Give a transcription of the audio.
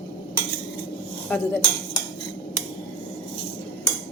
അത് തന്നെ.